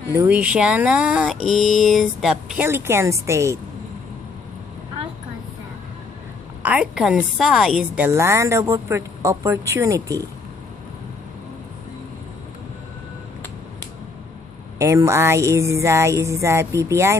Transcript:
Louisiana is the Pelican State. Arkansas. Arkansas is the land of opportunity. Mississippi,